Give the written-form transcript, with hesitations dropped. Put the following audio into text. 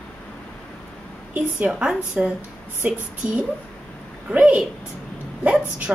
Is your answer 16? Great! Let's try.